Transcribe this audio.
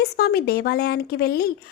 స్వామి దేవాలయానికి వెళ్ళి.